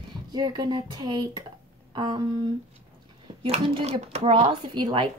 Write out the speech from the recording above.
You're gonna take, you can do your brows if you like.